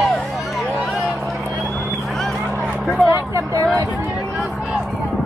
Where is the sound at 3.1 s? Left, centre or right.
Right.